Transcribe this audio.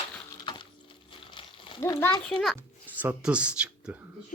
Dur ben şunu Satız çıktı.